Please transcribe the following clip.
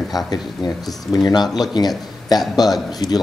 Package, you know, because when you're not looking at that bug, if you do